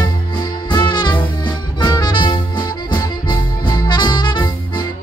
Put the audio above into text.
(no speech)